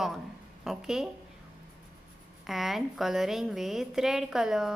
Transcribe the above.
Okay, and coloring with red color.